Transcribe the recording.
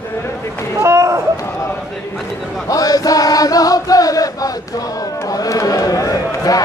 ज़ैनब तेरे बच्चों पर।